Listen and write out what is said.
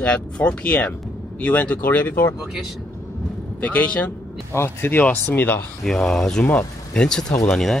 At 4 p.m. You went to Korea before? Vacation. Vacation? 아, 드디어 왔습니다. 이야, 아줌마 벤츠 타고 다니네.